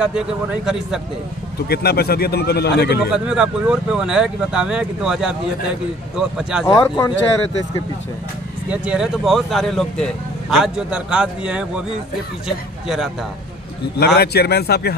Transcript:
दे के वो नहीं खरीद सकते। तो कितना पैसा दिया तुमको मुकदमे लड़ने के लिए? मुकदमे का कोई और पे है कि बतावें कि 2000 दिए थे कि 250। और कौन चेहरे थे इसके पीछे? इसके चेहरे तो बहुत सारे लोग थे। आज जो दरखास्त दिए हैं वो भी इसके पीछे चेहरा था। लग रहा है चेयरमैन साहब के।